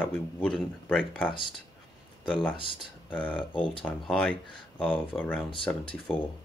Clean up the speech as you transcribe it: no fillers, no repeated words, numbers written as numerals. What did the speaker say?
We wouldn't break past the last all-time high of around 74.